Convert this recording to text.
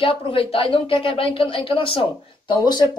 Quer aproveitar e não quer quebrar a encanação. Então você